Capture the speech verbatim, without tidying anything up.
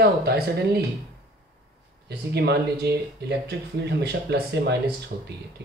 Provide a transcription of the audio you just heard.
क्या होता है सडनली, जैसे कि मान लीजिए इलेक्ट्रिक फील्ड हमेशा प्लस से माइनस होती है, ठीक।